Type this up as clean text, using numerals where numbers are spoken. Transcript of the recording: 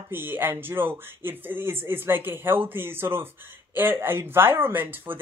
And, you know, it's like a healthy sort of environment for